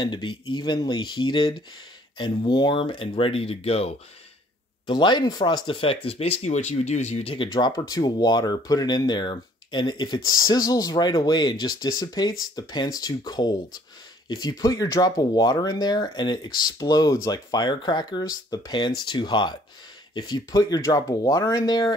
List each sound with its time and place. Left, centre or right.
0.0 s speech: centre